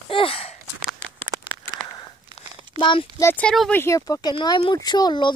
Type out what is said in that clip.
Mom, let's head over here porque no hay mucho lodo.